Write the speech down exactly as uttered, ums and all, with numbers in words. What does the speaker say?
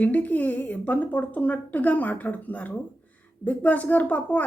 తిండికి ఇబ్బంది పడుతున్నట్టుగా మాట్లాడుతున్నారు. బిగ్ బాస్ గారు పాపం.